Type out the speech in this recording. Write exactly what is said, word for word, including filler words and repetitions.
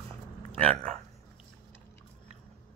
Yan.